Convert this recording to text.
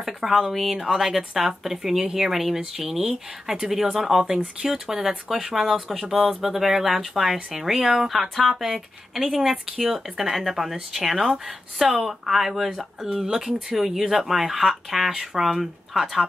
Perfect for Halloween, all that good stuff. But if you're new here, my name is Janie. I do videos on all things cute, whether that's Squishmallows, Squishables, Build-A-Bear, Loungefly, Sanrio, Hot Topic, anything that's cute is going to end up on this channel. So I was looking to use up my hot cash from Hot Topic.